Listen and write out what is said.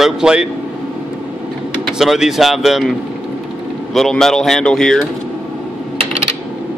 Rope plate. Some of these have them little metal handle here.